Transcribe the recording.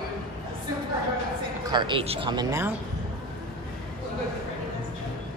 Car H coming now.